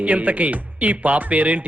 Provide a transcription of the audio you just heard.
ఇంతకీ ఈ పాప పేరేంటి?